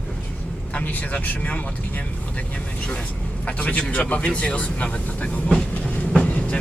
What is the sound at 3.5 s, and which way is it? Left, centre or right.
Speech, left.